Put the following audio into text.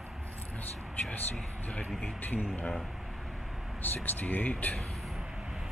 That's Jesse. He died in 1868.